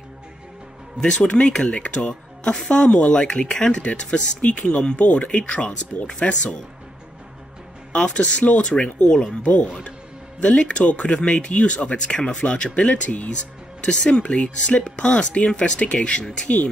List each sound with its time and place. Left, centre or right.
1.0 s speech: centre
7.9 s speech: left
13.0 s speech: left
13.8 s speech: centre